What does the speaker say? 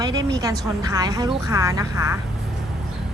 ไม่ได้มีการชนท้ายให้ลูกค้านะคะ